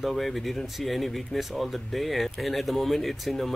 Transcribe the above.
the way. We didn't see any weakness all the day, and at the moment it's in a